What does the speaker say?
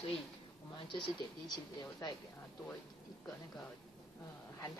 所以我们就是点滴其实有再给他多一个那个含。